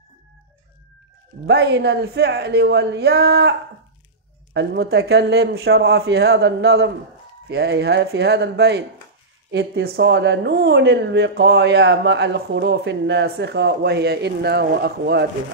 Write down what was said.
بين الفعل والياء المتكلم شرع في هذا النظم في هذا البيت اتصال نون الوقاية مع الحروف الناسخة وهي إن وأخواتها.